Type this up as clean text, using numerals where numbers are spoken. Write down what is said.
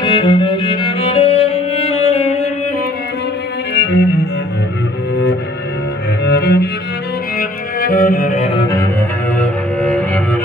(no speech)